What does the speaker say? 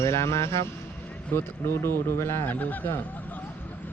เวลามาครับ ดูเวลาดูเครื่อง